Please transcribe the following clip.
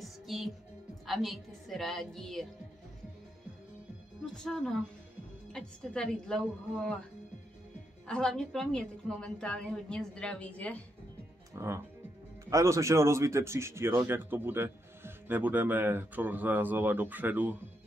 Štěstí a mějte se rádi. No co no, ať jste tady dlouho a hlavně pro mě teď momentálně hodně zdraví, že? No. Ale to se všechno dozvíte příští rok, jak to bude. Nebudeme prozrazovat dopředu.